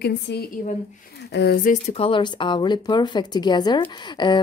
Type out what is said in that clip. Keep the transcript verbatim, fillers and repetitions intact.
Can see even uh, these two colors are really perfect together. Uh,